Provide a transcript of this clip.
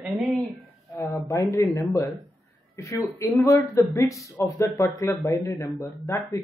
Any binary number, if you invert the bits of that particular binary number, that we